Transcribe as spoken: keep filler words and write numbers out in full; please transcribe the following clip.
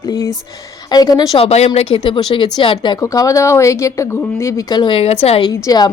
Please. আর এখানে সবাই আমরা খেতে বসে গেছি। আর দেখো, খাওয়া দাওয়া হয়ে গিয়ে একটা ঘুম দিয়ে বিকাল হয়ে গেছে। আর এই যে।